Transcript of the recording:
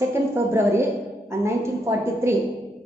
2nd February 1943.